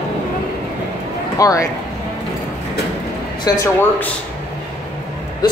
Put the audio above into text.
Alright. Sensor works.